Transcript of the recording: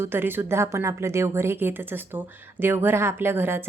तरीसुद्धा आपण आपलं देवघर हे घेतच असतो. देवघर हा आपल्या घराचा.